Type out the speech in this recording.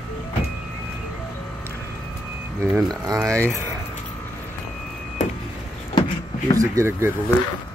Then I usually get a good loop.